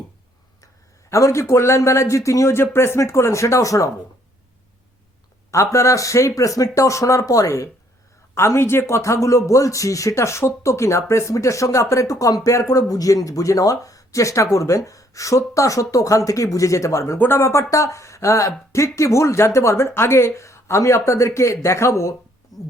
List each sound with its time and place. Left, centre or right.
1.1 s speech: left
5.5 s speech: left
22.5 s speech: left